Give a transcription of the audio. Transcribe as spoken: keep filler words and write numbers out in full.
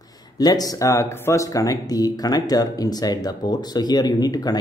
Let's uh, first connect the connector inside the port. So here you need to connect.